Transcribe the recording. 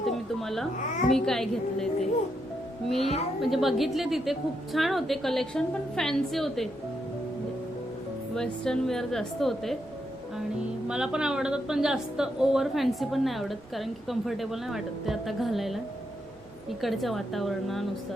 मी तुम्हाला मी काय घेतले ते. मी म्हणजे बघितले तिथे, खूप छान होते कलेक्शन, पण फॅन्सी होते, वेस्टर्न वेअर जास्त होते आणि मला पण आवडतात, पण जास्त ओव्हर फॅन्सी पण नाही आवडत, कारण की कम्फर्टेबल नाही वाटत ते आता घालायला इकडच्या वातावरणानुसार.